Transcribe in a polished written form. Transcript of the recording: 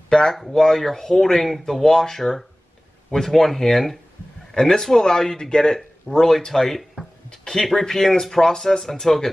back while you're holding the washer with one hand, and this will allow you to get it really tight. Keep repeating this process until it